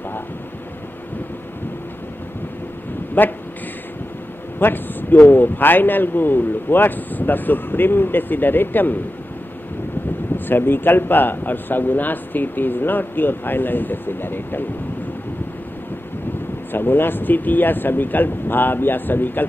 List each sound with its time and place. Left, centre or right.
3.2 s speech: left
4.6 s speech: left
10.3 s speech: left
16.7 s speech: left